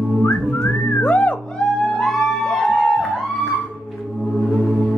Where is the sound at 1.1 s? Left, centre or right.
Left.